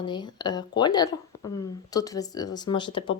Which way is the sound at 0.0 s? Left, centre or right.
Centre.